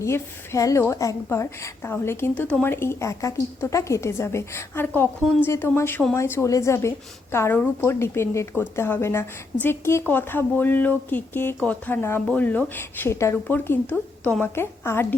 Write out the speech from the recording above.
ফেলো একবার, তাহলে কিন্তু তোমার এই একাকিত্বটা কেটে যাবে। আর কখন যে তোমার সময় চলে যাবে কারোর উপর ডিপেন্ডেন্ট করতে হবে না, যে কে কথা বলল কি কে কথা না বলল সেটার উপর কিন্তু তোমাকে আর।